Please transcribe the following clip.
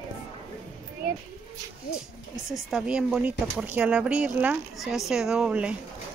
Esta está bien bonita porque al abrirla se hace doble.